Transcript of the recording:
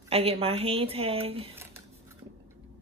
I get my hang tag.